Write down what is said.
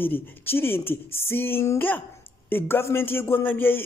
Kiri nti singa gavumenti y'eggwanga.